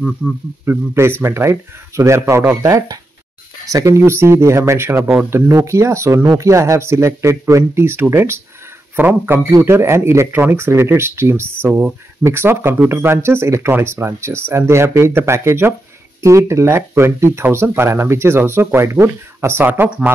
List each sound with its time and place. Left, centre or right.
0.7 s a man's voice: right